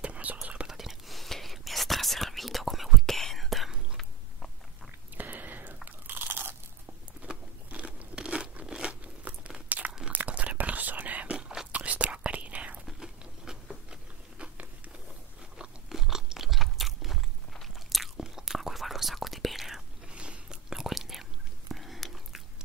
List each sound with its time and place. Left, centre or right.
0.0 s whispering: right
0.7 s whispering: centre
5.1 s whispering: right
5.9 s crunch: right
7.2 s crunch: right
9.7 s crunch: right
10.1 s whispering: right
12.8 s biting: centre
15.9 s chewing: centre
17.9 s whispering: centre
20.1 s biting: right
20.9 s whispering: centre